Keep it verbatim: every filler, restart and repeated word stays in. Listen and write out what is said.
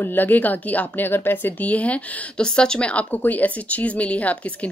लगेगा कि आपने अगर पैसे दिए हैं तो सच में आपको कोई ऐसी चीज़ मिली है आपकी स्किन।